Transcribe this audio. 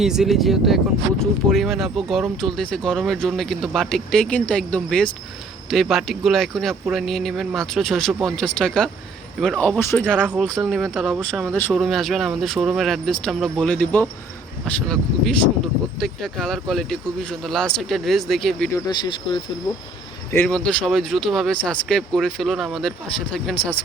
Easily, যেহেতু এখন প্রচুর পরিমাণ আপু গরম চলতেছে, গরমের জন্য কিন্তু বাটিকটাই কিন্তু একদম বেস্ট। তো এই বাটিকগুলো এখনই আপুরা নিয়ে নেবেন মাত্র 650 টাকা। এবার অবশ্যই যারা হোলসেল নেবেন তারা অবশ্যই আমাদের শোরুমে আসবেন, আমাদের শোরুমের অ্যাড্রেসটা আমরা বলে দিব। আসলে খুবই সুন্দর, প্রত্যেকটা কালার কোয়ালিটি খুবই সুন্দর। লাস্ট একটা ড্রেস দেখিয়ে ভিডিওটা শেষ করে ফেলবো। এর মধ্যে সবাই দ্রুতভাবে সাবস্ক্রাইব করে ফেলুন, আমাদের পাশে থাকবেন।